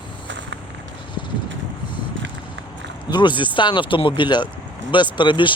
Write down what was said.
Друзі, стан автомобіля без перебільшення.